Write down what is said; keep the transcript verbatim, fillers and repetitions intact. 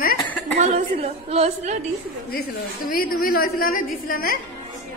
মই লৈছিলো, লৈছিলো, দিছিলো। দিছিলো। তুমি তুমি লৈছিলা নে দিছিলা নে?